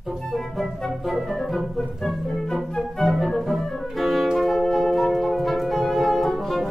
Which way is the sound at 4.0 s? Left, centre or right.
Centre.